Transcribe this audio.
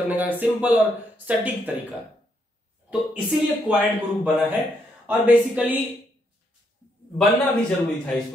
करने का सिंपल और सटीक तरीका। तो इसीलिए क्वाड ग्रुप बना है और बेसिकली बनना भी जरूरी था इसको।